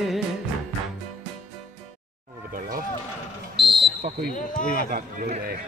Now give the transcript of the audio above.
Over their love. Fuck, we want that road.